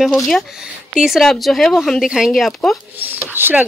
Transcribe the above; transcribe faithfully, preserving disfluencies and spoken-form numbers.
हो गया। तीसरा अब जो है वो हम दिखाएंगे आपको श्रग।